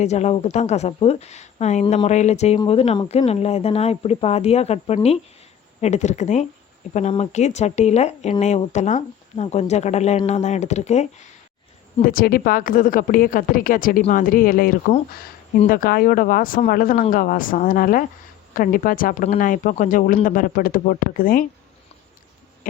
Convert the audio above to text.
அளவுக்கு தான் கசப்பு. இந்த முறையில் செய்யும்போது நமக்கு நல்லா இதை நான் இப்படி பாதியாக கட் பண்ணி எடுத்துருக்குதேன். இப்போ நமக்கு சட்டியில் எண்ணெயை ஊற்றலாம். நான் கொஞ்சம் கடலை எண்ணெய் தான் எடுத்திருக்கேன். இந்த செடி பார்க்குறதுக்கு அப்படியே கத்திரிக்காய் செடி மாதிரி இலை இருக்கும். இந்த காயோட வாசம் வழுதுணங்காய் வாசம், அதனால் கண்டிப்பாக சாப்பிடுங்க. நான் இப்போ கொஞ்சம் உளுந்த பருப்பு எடுத்து போட்டிருக்குதேன்.